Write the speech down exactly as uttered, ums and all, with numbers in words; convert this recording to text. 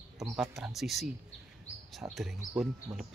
Tempat transisi saderengipun mlebet.